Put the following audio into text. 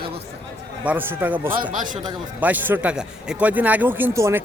1200 টাকা বস্তা, 2200 টাকা বস্তা। 2200 টাকা। এ কয়দিন আগেও কিন্তু অনেক।